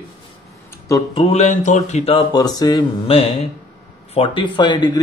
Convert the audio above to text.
तो true length और theta पर से मैं 45 डिग्री।